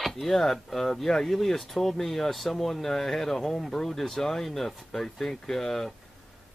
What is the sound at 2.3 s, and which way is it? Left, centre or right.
Speech, centre.